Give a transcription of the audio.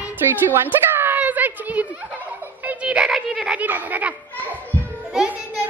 3, 2, 1, tickles! I cheated. I cheated, I cheated, I cheated, I cheated.